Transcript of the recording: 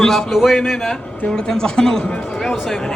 आपलं वय नाही ना, तेवढं त्यांचा अनुभव. व्यवसाय.